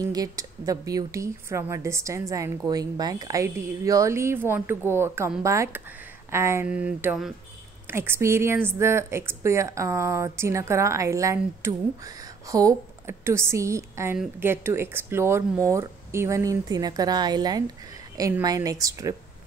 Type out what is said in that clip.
It the beauty from a distance and going back. I really want to come back and experience the Thinnakara Island too. Hope to see and get to explore more even in Thinnakara Island in my next trip.